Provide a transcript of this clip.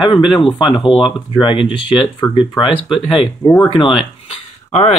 Haven't been able to find a whole lot with the dragon just yet for a good price, but hey, we're working on it. All right.